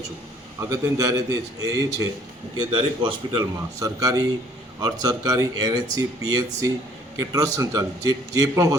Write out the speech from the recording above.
છું. અગત્યની જાહેરાત એ છે કે દરેક હોસ્પિટલમાં સરકારી, અર્ધ સરકારી, એનએચસી, પીએચસી કે ટ્રસ્ટ સંચાલિત જે જે પણ.